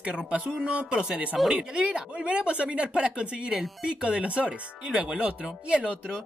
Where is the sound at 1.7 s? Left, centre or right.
Right.